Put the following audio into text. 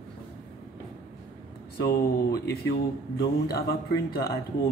So if you don't have a printer at home,